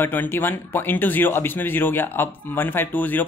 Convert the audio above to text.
21 into 0, अब इसमें भी 0 हो गया। अब 1520।